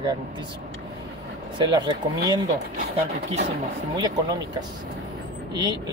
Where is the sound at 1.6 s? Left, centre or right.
Centre.